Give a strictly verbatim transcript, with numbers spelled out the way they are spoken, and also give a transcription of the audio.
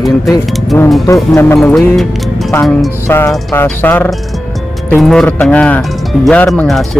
Inti untuk memenuhi pangsa pasar Timur Tengah biar menghasilkan.